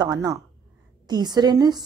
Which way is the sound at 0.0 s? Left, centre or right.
Centre.